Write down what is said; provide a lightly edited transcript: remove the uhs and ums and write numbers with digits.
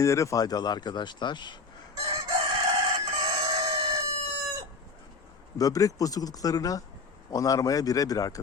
Nelere faydalı arkadaşlar? Böbrek bozukluklarına onarmaya birebir arkadaşlar.